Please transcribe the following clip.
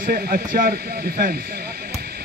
से अच्छा डिफेंस।